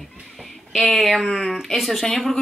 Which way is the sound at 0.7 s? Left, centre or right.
Centre.